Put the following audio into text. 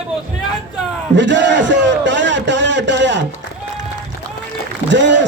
विजय असो. टाळ्या, टाळ्या, टाळ्या. जय.